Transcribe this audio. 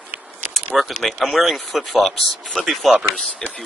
Work with me. I'm wearing flip-flops. Flippy floppers, if you